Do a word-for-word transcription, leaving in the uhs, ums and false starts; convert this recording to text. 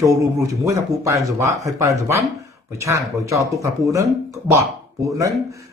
ចូលរួមរស់ជាមួយថាពួកប៉ែនសវណ្ណ ហើយប៉ែនសវណ្ណប្រឆាំង ដោយចោទទុកថាពួកហ្នឹងក្បត់ ពួកហ្នឹង។